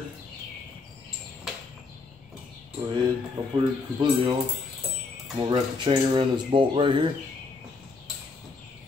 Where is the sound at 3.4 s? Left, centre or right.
Centre.